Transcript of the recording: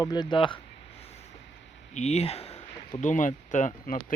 Роблять дах. І подумайте над тим.